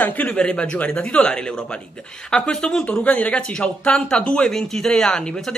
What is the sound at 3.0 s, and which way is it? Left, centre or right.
A woman's voice, left.